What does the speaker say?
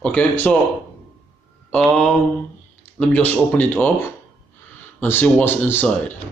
Okay, so let me just open it up and see what's inside.